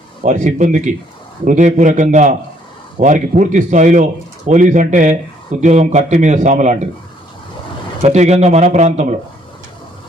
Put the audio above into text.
వారి సిబ్బందికి హృదయపూర్వకంగా వారికి పూర్తి స్థాయిలో పోలీస్ అంటే ఉద్యోగం కత్తి మీద సాము లాంటిది. ప్రత్యేకంగా మన ప్రాంతంలో.